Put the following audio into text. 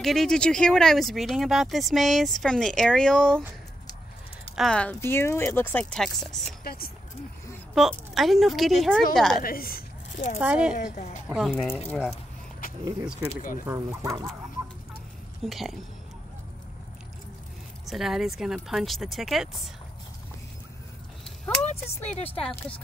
Giddy, did you hear what I was reading about this maze from the aerial view? It looks like Texas. That's well, I didn't know if Giddy heard that. Yes, I heard that. Well, he may, well, it is good to confirm with him. Okay. So Daddy's going to punch the tickets. Who wants this leader style?